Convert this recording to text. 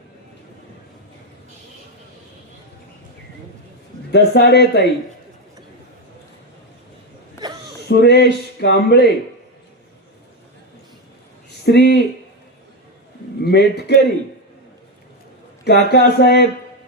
दसाडेताई, Suresh Kamble, Shri Metkari, Kakasaheb.